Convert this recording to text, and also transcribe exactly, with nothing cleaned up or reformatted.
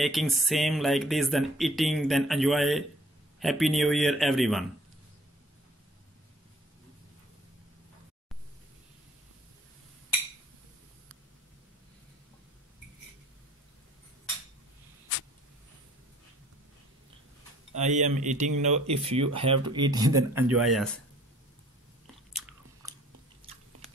Making same like this, then eating, then enjoy. Happy New Year everyone. I am eating now. If you have to eat, then enjoy us.